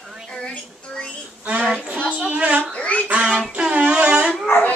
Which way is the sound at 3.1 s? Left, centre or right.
Right.